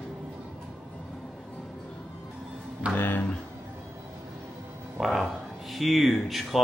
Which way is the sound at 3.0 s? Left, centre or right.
Left.